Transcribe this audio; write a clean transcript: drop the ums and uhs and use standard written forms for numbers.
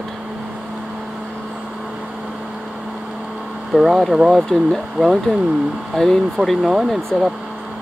Burrard arrived in Wellington in 1849 and set up